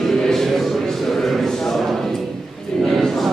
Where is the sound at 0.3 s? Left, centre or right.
Centre.